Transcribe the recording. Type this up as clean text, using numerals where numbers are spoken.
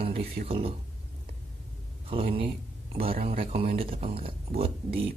Review ke lo kalau ini barang recommended apa enggak buat di.